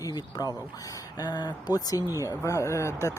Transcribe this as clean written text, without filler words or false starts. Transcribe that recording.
І відправив. По ціні.